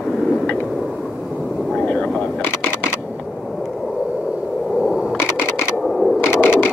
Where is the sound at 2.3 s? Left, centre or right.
Left.